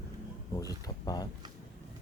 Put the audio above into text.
로지 텃밭.